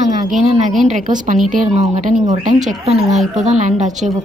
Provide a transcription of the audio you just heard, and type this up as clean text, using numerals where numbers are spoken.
நாங்கள் again and again request பண்ணிகிட்டே இருந்தோம் அவங்ககிட்ட, நீங்கள் ஒரு டைம் செக் பண்ணுங்கள், இப்போ தான் லேண்ட் ஆச்சு.